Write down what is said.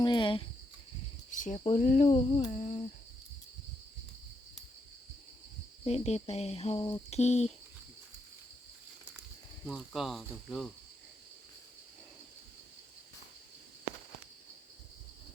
Li siav puas lug. Peb de pais hau kib. Muaj koj tus hlub.